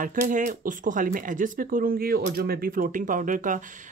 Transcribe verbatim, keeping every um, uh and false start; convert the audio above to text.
Marker है उसको खाली मैं एजेस पे करूँगी और जो मैं भी फ्लोटिंग पाउडर का।